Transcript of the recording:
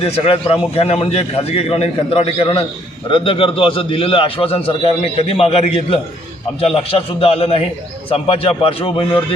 सगळ्यात प्रामुख्यानं म्हणजे खाजगीकरण आणि कंत्राटीकरण रद्द करतो असं दिलेलं आश्वासन सरकारने कधी माघारी घेतलं आमच्या लक्षातसुद्धा आलं नाही. संपाच्या पार्श्वभूमीवरती.